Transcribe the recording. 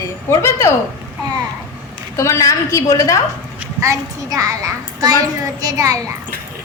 পড়বে তো? হ্যাঁ। তোমার নাম কি বলে দাও। আনছি ঢালা কাল ঢালা।